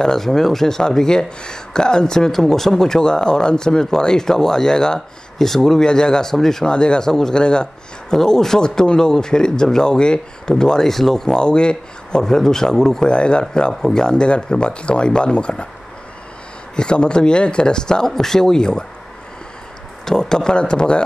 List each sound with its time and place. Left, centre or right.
0.0 s speech: centre
16.7 s speech: centre
20.1 s speech: centre